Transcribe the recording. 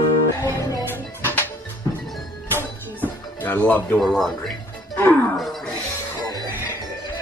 I love doing laundry.